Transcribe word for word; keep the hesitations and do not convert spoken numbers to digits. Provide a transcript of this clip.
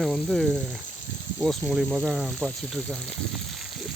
வந்து ஓஸ் மூலியமாக தான் பாய்ச்சிட்ருக்காங்க.